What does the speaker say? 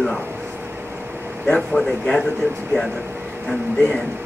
Lost. Therefore they gathered them together, and then